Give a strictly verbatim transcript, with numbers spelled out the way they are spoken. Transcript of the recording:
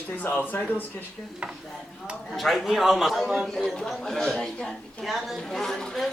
Teyze alsaydınız keşke. Çay niye almadınız? Yani bizim.